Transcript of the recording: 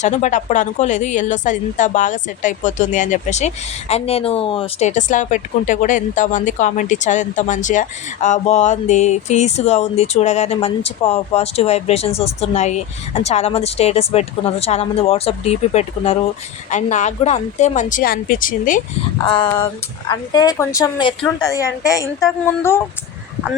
But అప్పుడు అనుకోలేదు yellow sorry ఇంత బాగా సెట్ అయిపోతుంది అని చెప్పేసి. అండ్ నేను స్టేటస్ లాగా పెట్టుకుంటే కూడా ఎంతమంది కామెంట్ ఇచ్చారు, ఎంత మంచిగా బాగుంది, పీస్గా ఉంది, చూడగానే మంచి పాజిటివ్ వైబ్రేషన్స్ వస్తున్నాయి అని చాలామంది స్టేటస్ పెట్టుకున్నారు, చాలామంది వాట్సాప్ డీపీ పెట్టుకున్నారు. అండ్ నాకు కూడా అంతే మంచిగా అనిపించింది. అంటే కొంచెం ఎట్లుంటుంది అంటే ఇంతకుముందు.